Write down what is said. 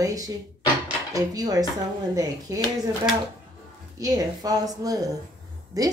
If you are someone that cares about, yeah, false love. This